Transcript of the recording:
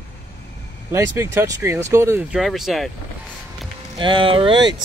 Nice big touchscreen. Let's go to the driver's side. All right.